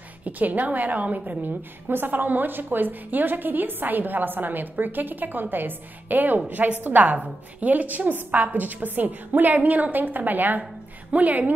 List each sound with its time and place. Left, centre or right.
0.2 s a woman's voice: right